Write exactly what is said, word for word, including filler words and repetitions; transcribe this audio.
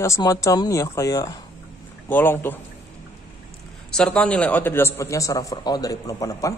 Semacam nih ya, kayak bolong tuh. Serta nilai layout dari dashboardnya secara overall dari penumpang depan.